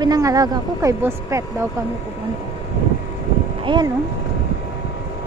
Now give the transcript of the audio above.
Ng alaga ko kay Boss Pet daw kami pupunta. Ayan oh.